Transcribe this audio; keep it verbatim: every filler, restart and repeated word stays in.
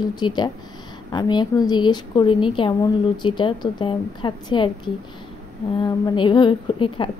লুচিটা। আমি এখনও জিজ্ঞেস করিনি কেমন লুচিটা, তো খাচ্ছে আর কি, মানে এভাবে করে খাচ্ছে।